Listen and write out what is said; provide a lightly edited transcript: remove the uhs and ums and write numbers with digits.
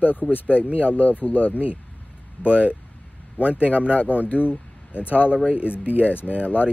Who respect me. I love who love me. But one thing I'm not going to do and tolerate is BS, man. A lot of